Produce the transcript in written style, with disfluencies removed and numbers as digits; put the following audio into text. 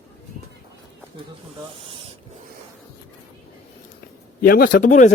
এই আম গাছটা তো বড় হয়েছে।